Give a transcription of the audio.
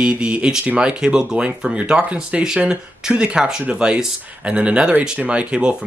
The HDMI cable going from your docking station to the capture device, and then another HDMI cable from